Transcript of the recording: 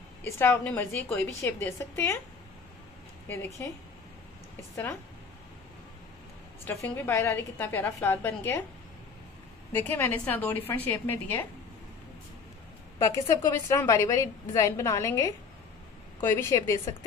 इस तरह आप अपनी मर्जी कोई भी शेप दे सकते हैं। ये देखें, इस तरह स्टफिंग भी बाहर आ रही, कितना प्यारा फ्लावर बन गया। देखिए मैंने इस तरह दो डिफरेंट शेप में दिया है। बाकी सबको भी इस तरह हम बारी बारी डिज़ाइन बना लेंगे, कोई भी शेप दे सकते हैं।